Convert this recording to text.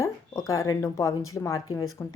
ఒక 2.25 ఇంచులు మార్కింగ్ వేసుకుంటే.